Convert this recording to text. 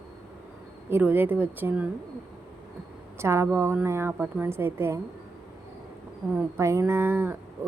ఈరోజైతే వచ్చాను. చాలా బాగున్నాయి అపార్ట్మెంట్స్ అయితే. పైన.